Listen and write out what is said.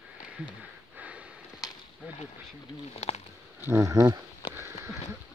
Ага.